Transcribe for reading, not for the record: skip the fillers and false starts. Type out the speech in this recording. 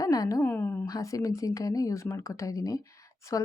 ನಾನು ಹಸಿಮೆಣಸಿನ್ಕಾಯಿನ ಯೂಸ್ ಮಾಡ್ಕೋತಾ ಇದ್ದೀನಿ. ಸ್ವಲ್ಪ.